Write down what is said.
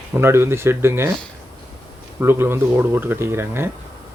முன்னாடி வந்து ஷெட்டுங்க. உள்ளுக்குள்ளே வந்து ஓடு போட்டு கட்டிக்கிறாங்க.